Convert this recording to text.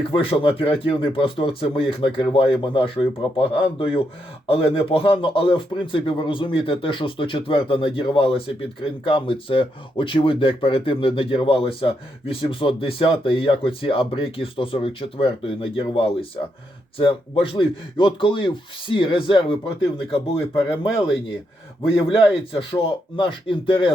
Вийшов на оперативний простор, це ми їх накриваємо нашою пропагандою, але непогано. Але в принципі, ви розумієте, те, що 104-та надірвалася під Кринками, це очевидно, як перед тим не надірвалася 810-та і як оці абреки 144-ї надірвалися. Це важливо. І от коли всі резерви противника були перемелені, виявляється, що наш інтерес.